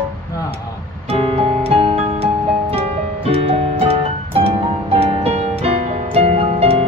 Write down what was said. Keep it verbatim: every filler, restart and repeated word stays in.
なあ。